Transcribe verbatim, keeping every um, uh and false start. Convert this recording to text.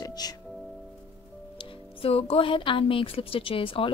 Stitch. So go ahead and make slip stitches all